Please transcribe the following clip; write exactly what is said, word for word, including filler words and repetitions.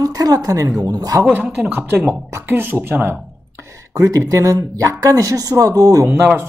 상태를 나타내는 경우는 과거의 상태는 갑자기 막 바뀔 수가 없잖아요. 그럴 때 이때는 약간의 실수라도 용납할 수.